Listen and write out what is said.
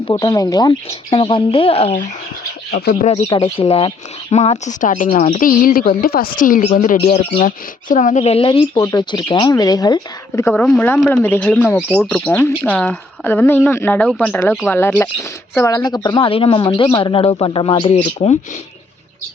போட்டோம்னு வைங்களேன், நமக்கு வந்து பிப்ரவரி கடைசியில் மார்ச் ஸ்டார்டிங்கில் வந்துட்டு ஈல்டுக்கு வந்துட்டு ஃபஸ்ட்டு ஈல்டுக்கு வந்து ரெடியாக இருக்குங்க. ஸோ நான் வந்து வெள்ளரி போட்டு வச்சுருக்கேன் விதைகள். அதுக்கப்புறம் முலாம்பழம் விதைகளும் நம்ம போட்டிருக்கோம். அதை வந்து இன்னும் நடவு பண்ணுற அளவுக்கு வளரல. ஸோ வளர்ந்ததுக்கப்புறமா அதையும் நம்ம வந்து மறுநடவு பண்ணுற மாதிரி இருக்கும்.